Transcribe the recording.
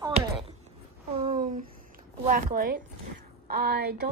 Alright, blacklight. I don't.